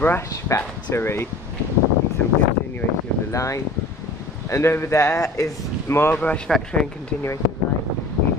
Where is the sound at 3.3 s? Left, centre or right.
Left.